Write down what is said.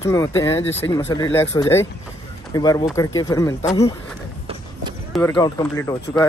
में होते हैं जिससे कि मसल रिलैक्स हो जाए। एक बार वो करके फिर मिलता हूँ। वर्कआउट कंप्लीट हो चुका है।